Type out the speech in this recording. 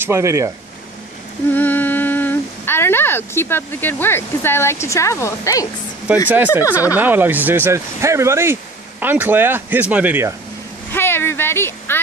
My video. I don't know. Keep up the good work, because I like to travel. Thanks. Fantastic. So now I'd like you to do is say, hey everybody, I'm Claire. Here's my video. Hey everybody,